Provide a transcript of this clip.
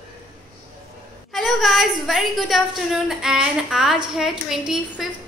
Hello guys, very good afternoon and आज है 25